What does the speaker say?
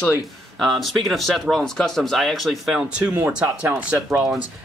Speaking of Seth Rollins customs, I actually found two more Top Talent Seth Rollins.